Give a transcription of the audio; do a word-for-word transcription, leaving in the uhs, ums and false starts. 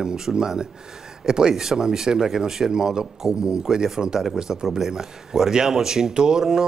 Musulmane. E poi insomma mi sembra che non sia il modo comunque di affrontare questo problema. Guardiamoci intorno.